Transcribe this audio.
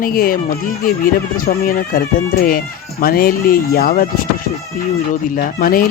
ಮನೆಗೆ ಮೊದಲಿಗೆ ವೀರಭದ್ರ ಸ್ವಾಮಿಯನ್ನು ಕರೆತಂದ್ರೆ ಮನೆಯಲ್ಲಿ ಯಾವ ದುಷ್ಟಶಕ್ತಿಯೂ ಇರೋದಿಲ್ಲ. ಮನೆಯಲ್ಲಿ.